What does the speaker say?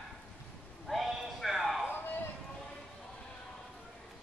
Roll sound.